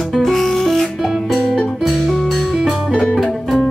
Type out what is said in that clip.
(no speech)